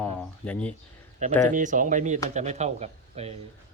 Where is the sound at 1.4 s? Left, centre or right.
Right.